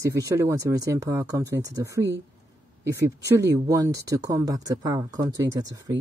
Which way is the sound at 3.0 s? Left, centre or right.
Centre.